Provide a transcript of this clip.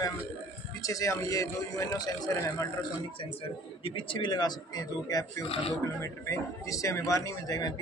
पीछे से हम ये जो UNO sensor है, अल्ट्रासोनिक सेंसर, ये पीछे भी लगा सकते हैं जो कैप पे होता है 2 किलोमीटर पे, जिससे हमें वार्निंग मिल जाएगी।